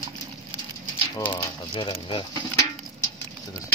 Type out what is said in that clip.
哇，很漂亮，很漂亮，真的是。